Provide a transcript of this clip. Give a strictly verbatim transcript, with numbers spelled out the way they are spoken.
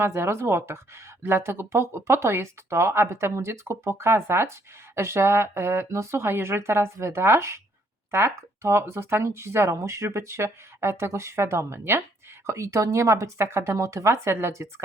Ma zero złotych. Dlatego po, po to jest to, aby temu dziecku pokazać, że y, no słuchaj, jeżeli teraz wydasz, tak, to zostanie ci zero, musisz być e, tego świadomy, nie? I to nie ma być taka demotywacja dla dziecka.